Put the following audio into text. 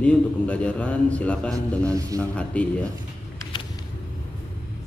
Ini untuk pembelajaran, silakan dengan senang hati ya.